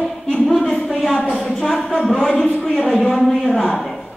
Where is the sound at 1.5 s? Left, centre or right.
Centre.